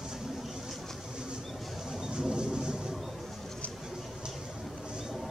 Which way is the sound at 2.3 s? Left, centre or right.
Right.